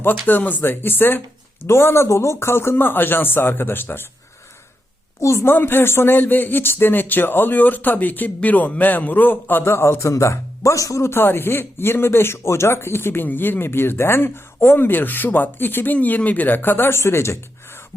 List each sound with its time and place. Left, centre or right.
0.0 s a man's voice: left
1.6 s speech: left
5.2 s a woman's voice: left
5.5 s a man's voice: left
9.6 s a man's voice: left
11.1 s speech: left
13.2 s speech: left